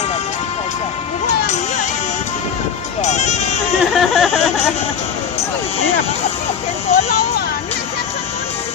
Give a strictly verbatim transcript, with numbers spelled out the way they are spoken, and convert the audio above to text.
不会啊，你越来越年轻了。是啊。以前以前多 low 啊！你看现在穿多年。